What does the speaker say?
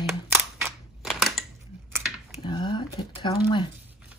Đó, thịt không à.